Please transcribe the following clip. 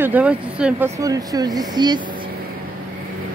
Давайте с вами посмотрим, что здесь есть.